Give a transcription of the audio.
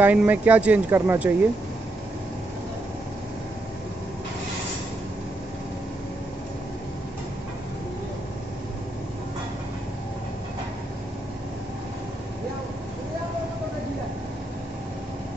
Line में क्या change करना चाहिए।